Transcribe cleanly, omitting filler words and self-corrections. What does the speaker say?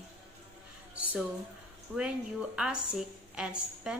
So, when you are sick and spend